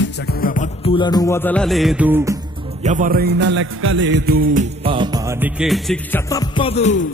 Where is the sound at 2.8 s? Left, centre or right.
Right.